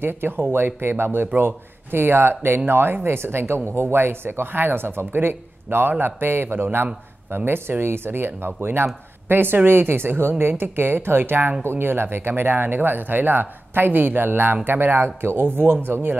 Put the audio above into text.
Tiếp chiếc Huawei P30 Pro. Thì để nói về sự thành công của Huawei sẽ có hai dòng sản phẩm quyết định, đó là P vào đầu năm và Mate Series xuất hiện vào cuối năm. P Series thì sẽ hướng đến thiết kế thời trang cũng như là về camera. Nên các bạn sẽ thấy là thay vì là làm camera kiểu ô vuông giống như là